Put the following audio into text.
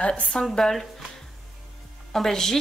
5 balles en Belgique.